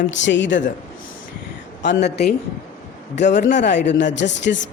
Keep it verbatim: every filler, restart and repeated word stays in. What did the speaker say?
ചെയ്തത് അന്നത്തെ ഗവർണറായിരുന്ന ജസ്റ്റിസ്.